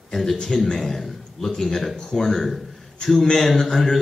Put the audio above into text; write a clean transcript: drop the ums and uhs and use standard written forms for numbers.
And the Tin Man looking at a corner, two men under